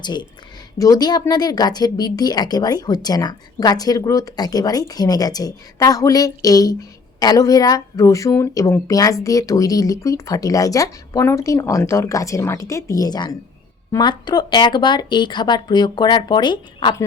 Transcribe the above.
যদি আপনাদের গাছের বৃদ্ধি একেবারেই হচ্ছে না, গাছের গ্রোথ একেবারেই থেমে গেছে, তাহলে এই অ্যালোভেরা, রসুন এবং পেঁয়াজ দিয়ে তৈরি লিকুইড ফার্টিলাইজার 15 দিন অন্তর গাছের মাটিতে দিয়ে যান। মাত্র একবার এই খাবার প্রয়োগ করার পরে আপনার।